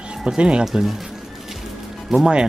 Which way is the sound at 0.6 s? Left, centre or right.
Centre.